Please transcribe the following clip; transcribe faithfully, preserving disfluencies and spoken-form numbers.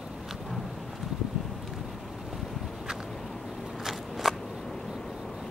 (no speech)